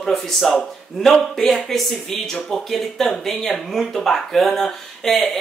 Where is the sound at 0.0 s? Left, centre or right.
Centre.